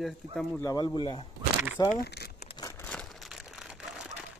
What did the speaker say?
Ya quitamos la válvula usada.